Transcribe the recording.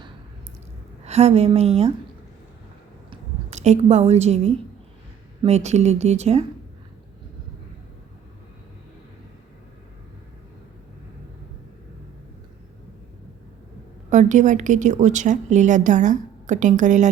હવે મેં અહીંયા એક બાઉલ જેવી મેથી લીધી છે. અડધી વાટકીથી ઓછા લીલા ધાણા કટિંગ કરેલા.